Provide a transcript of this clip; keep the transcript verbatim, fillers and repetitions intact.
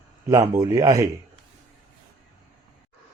लांबवली आहे.